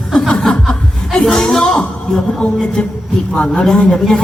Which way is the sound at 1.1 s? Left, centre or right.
Centre.